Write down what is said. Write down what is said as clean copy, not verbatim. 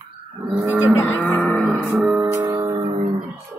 Di jeda aja.